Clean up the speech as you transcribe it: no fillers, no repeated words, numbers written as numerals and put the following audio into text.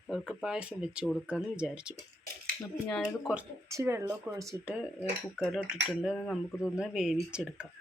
അവർക്ക് പായസം വെച്ച് കൊടുക്കാമെന്ന് വിചാരിച്ചു. അപ്പം ഞാനത് കുറച്ച് വെള്ളമൊക്കെ ഒഴിച്ചിട്ട് കുക്കറിലിട്ടിട്ടുണ്ട്. നമുക്കിതൊന്ന് വേവിച്ചെടുക്കാം.